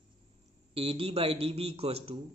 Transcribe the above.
AD by DB equals to।